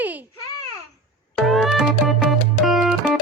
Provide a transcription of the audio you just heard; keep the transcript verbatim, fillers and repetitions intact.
হ্যাঁ।